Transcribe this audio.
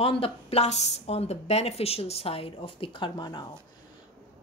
On the plus, on the beneficial side of the karma now.